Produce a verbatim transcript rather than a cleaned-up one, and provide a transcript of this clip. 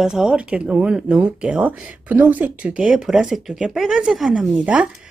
이어서 이렇게 놓, 놓을게요. 분홍색 두 개, 보라색 두 개, 빨간색 하나입니다.